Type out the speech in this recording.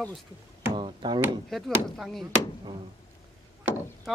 বস্তু। অঁ, টাঙি। সেইটো আছে টাঙি। অঁ।